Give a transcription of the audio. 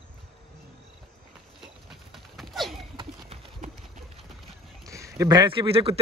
ये भैंस के पीछे कुत्ते।